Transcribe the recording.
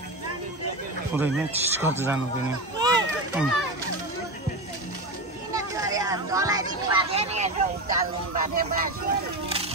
हुँदैन, छिच गर्दै जानु हुँदैन।